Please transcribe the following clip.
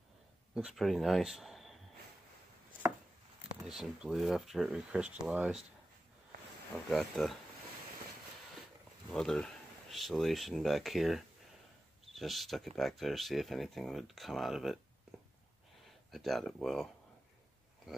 Looks pretty nice. Nice and blue after it recrystallized. I've got the other solution back here. Just stuck it back there to see if anything would come out of it. I doubt it will.